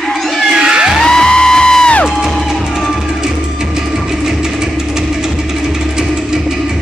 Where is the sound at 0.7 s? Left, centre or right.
Centre.